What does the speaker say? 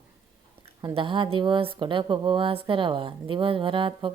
10 दिवस कडक उपवास करावा. दिवसभरात फक्त.